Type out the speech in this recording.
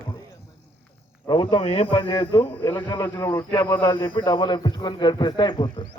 ప్రభుత్వం ఏం పని చేయొద్దు, ఎలక్షన్లు వచ్చినప్పుడు ఒట్టి అబద్ధాలు చెప్పి డబ్బులు ఇప్పించుకొని గడిపేస్తే అయిపోతుంది.